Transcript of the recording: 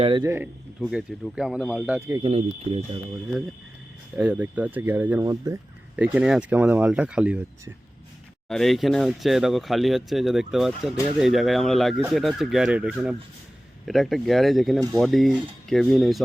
গ্যারেজে ঢুকেছি, ঢুকে আমাদের মালটা আজকে এখানেই বিক্রি হয়েছে, ঠিক আছে। এই যে দেখতে পাচ্ছ গ্যারেজের মধ্যে, এইখানেই আজকে আমাদের মালটা খালি হচ্ছে। আর এইখানে হচ্ছে দেখো খালি হচ্ছে, এই যে দেখতে পাচ্ছ, ঠিক আছে। এই জায়গায় আমরা লাগিয়েছি, এটা হচ্ছে গ্যারেজ, এখানে এটা একটা গ্যারেজ, এখানে বডি কেবিন এইসব।